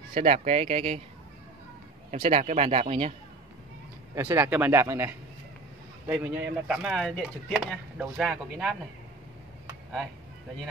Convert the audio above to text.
Sẽ đạp cái em sẽ đạp cái bàn đạp này nhé. Em sẽ đạp cái bàn đạp này này. Đây mình em đã cắm điện trực tiếp nhá, đầu ra có biến áp này. Đây, là như.